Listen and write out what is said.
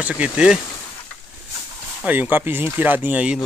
QT. Aí, um capinzinho tiradinho aí.